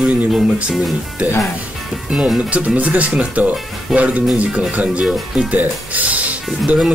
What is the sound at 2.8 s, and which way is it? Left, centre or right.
Speech, right.